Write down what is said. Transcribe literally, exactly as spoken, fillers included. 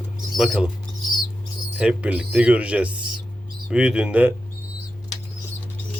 Bakalım. Hep birlikte göreceğiz. Büyüdüğünde.